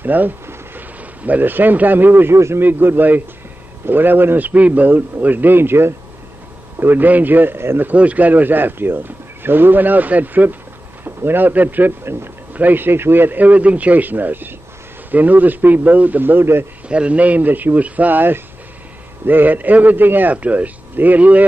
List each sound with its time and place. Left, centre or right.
0.0 s speech: right
2.3 s a man's voice: right
2.6 s speech: right
7.9 s speech: right
12.5 s speech: right
16.9 s a man's voice: right